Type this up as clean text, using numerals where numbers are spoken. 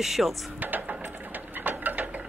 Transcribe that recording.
Shot.